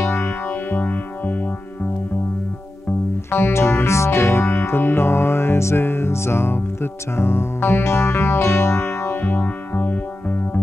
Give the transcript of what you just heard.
To escape the noises of the town.